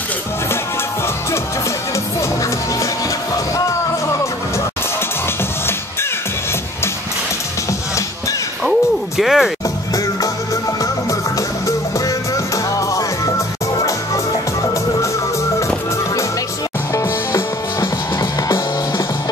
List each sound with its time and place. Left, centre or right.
8.6 s music: centre
10.8 s music: left
12.7 s music: left
16.9 s music: left